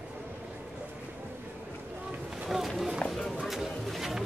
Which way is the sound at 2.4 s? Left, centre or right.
Centre.